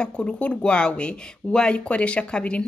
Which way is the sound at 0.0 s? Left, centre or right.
Centre.